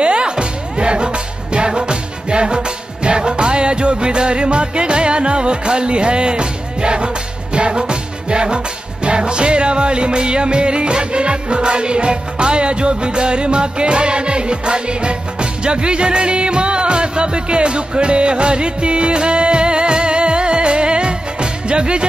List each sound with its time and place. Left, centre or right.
0.0 s music: right